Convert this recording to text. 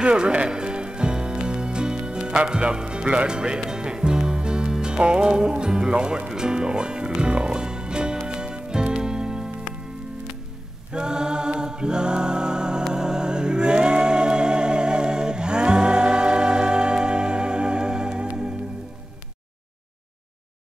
The wrath of the blood red hand. Oh, Lord, Lord, Lord, Lord. The blood red hand.